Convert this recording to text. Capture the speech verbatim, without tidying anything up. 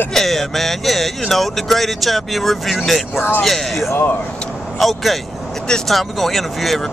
Yeah, man. Yeah, you know, the Greatest Champion Review Network. Yeah. Okay. At this time, we're gonna interview everybody.